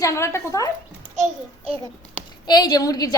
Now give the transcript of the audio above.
জানালাটা কোথায়? এই যে, এই যে মুরগির।